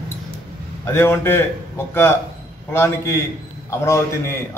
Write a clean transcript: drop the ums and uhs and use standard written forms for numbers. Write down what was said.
అదేమంటే ఒక్క కులానికి అమరావతిని.